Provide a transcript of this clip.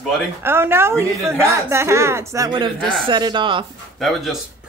Buddy. Oh no, you forgot the hats. That would have just set it off. That would just.